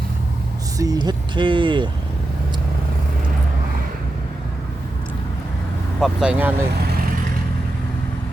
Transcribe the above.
CHK พร้อมใส่งานเลย